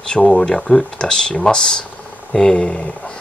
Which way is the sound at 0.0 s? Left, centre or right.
Centre.